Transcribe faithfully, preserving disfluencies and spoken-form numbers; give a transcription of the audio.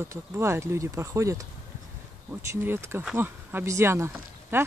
Тут бывает, люди проходят. Очень редко. О, обезьяна. Да?